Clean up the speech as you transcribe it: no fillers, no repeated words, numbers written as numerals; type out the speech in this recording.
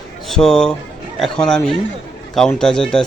So এখন আমি counter যেটা।